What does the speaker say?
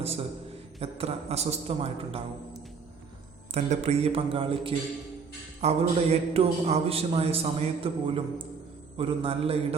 മനസ്സ് എത്ര അസ്വസ്ഥമായിട്ടുണ്ടാകും. തന്റെ പ്രിയ പങ്കാളിക്ക് അവളുടെ ഏറ്റവും ആവശ്യമായ സമയത്ത് പോലും ഒരു നല്ല ഇടം.